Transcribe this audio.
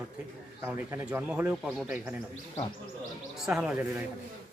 অর্থে, কারণ এখানে জন্ম হলেও কর্মটা এখানে নয়। শাহনওয়াজ আলী রায়হানের।